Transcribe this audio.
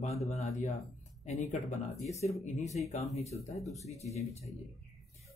बांध बना दिया, एनीकट बना दिए, सिर्फ इन्हीं से ही काम नहीं चलता है, दूसरी चीज़ें भी चाहिए।